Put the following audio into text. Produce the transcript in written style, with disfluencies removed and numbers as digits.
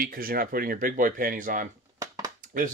Because you're not putting your big boy panties on. This